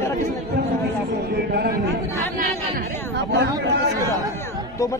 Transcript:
तो।